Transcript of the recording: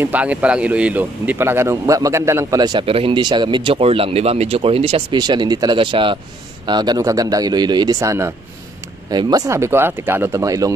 Pangit pala ang Iloilo. Hindi pala ganun, maganda lang pala siya, pero hindi siya, mediocre lang, di ba? Mediocre, hindi siya special, hindi talaga siya ganun kaganda ang Iloilo. Hindi sana. Eh, masasabi ko, tikalo to mga Ilonggo.